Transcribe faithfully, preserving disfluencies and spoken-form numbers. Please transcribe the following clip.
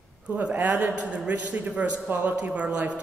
Who have added to the richly diverse quality of our life.